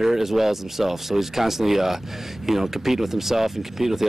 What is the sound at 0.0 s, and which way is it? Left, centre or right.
Speech, centre.